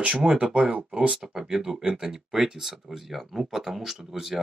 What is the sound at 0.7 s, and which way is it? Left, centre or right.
Speech, right.